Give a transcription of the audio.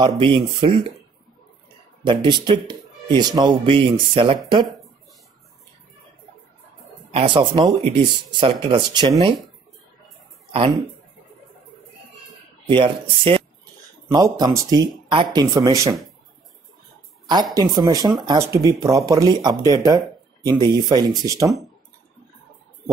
Are being filled. The district is now being selected. As of now, it is selected as Chennai, and we are saving. Now comes the Act information. Act information has to be properly updated in the e-filing system.